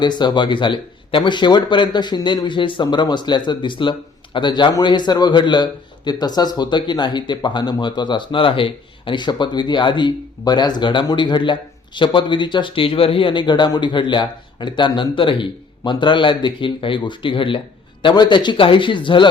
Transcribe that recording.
सहभागी झाले. त्यामुळे शेवटपर्यंत शिंदेंविषयी संभ्रम असल्याचं दिसलं. आता ज्यामुळे हे सर्व घडलं ते तसंच होतं की नाही ते पाहणं महत्त्वाचं असणार आहे. आणि शपथविधी आधी बऱ्याच घडामोडी घडल्या, शपथविधीच्या स्टेजवरही अनेक घडामोडी घडल्या आणि त्यानंतरही मंत्रालयात देखील काही गोष्टी घडल्या. त्यामुळे त्याची काहीशी झलक.